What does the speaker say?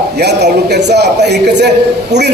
या तालुक्याचा आता एकच आहे पुढील.